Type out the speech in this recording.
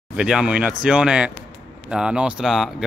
Vediamo in azione la nostra